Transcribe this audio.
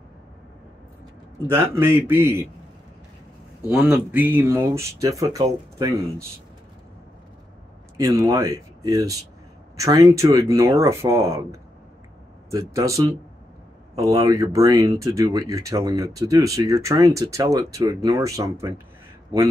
That may be one of the most difficult things in life, is trying to ignore a fog that doesn't allow your brain to do what you're telling it to do. So you're trying to tell it to ignore something when